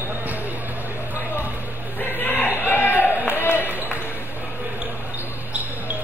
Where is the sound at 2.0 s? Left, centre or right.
Left.